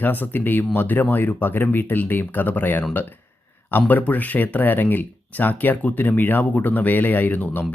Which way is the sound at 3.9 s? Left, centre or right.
Left.